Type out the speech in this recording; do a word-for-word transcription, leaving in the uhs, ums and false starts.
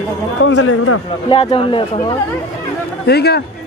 कौन सा लेगा बताओ? ले जाओ ले कहो। ठीक है।